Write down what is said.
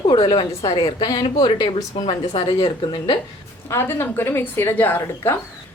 കൂടുതൽ പഞ്ചസാര ചേർക്കാം. ഞാനിപ്പോൾ 1 ടേബിൾ സ്പൂൺ പഞ്ചസാര ചേർക്കുന്നുണ്ട്. ആദ്യം നമുക്കൊരു മിക്സിയുടെ ജാർ എടുക്കാം.